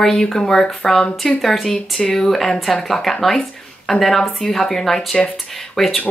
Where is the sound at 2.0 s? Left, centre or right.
Centre.